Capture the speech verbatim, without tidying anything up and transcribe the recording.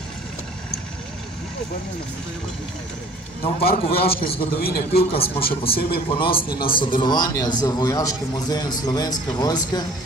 No, v Parku vojaške zgodovine Pivka smo še posebej ponosni na sodelovanje z Vojaškim muzejem Slovenske vojske.